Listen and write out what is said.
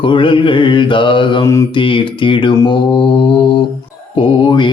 குழல்கள் தாகம் தீர்த்திடுமோ? பூவி.